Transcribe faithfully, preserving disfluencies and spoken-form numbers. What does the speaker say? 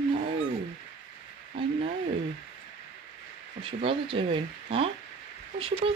No. I know. What's your brother doing? Huh? What's your brother?